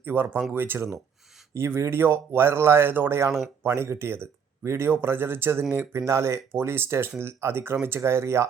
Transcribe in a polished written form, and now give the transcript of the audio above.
ഇവർ പങ്കുവച്ചിരുന്നു. ഈ വീഡിയോ വൈറലായതോടെയാണ് പണി കിട്ടിയത്. വീഡിയോ പ്രചരിച്ചതിന് പിന്നാലെ പോലീസ് സ്റ്റേഷനിൽ അതിക്രമിച്ച് കയറിയ